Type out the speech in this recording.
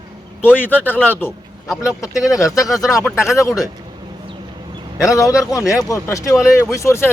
तो इथंच टाकला जातो. आपल्या प्रत्येकाच्या घरचा कचरा आपण टाकायचा कुठे? याला जबाबदार कोण? हे ट्रस्टीवाले 20 वर्ष.